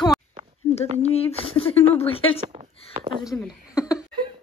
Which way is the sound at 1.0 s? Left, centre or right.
Left.